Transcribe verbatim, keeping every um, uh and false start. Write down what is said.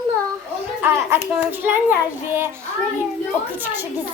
Aa, aklıma bir plan geldi. Okul çıkışı.